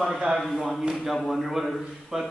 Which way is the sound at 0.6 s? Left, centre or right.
Centre.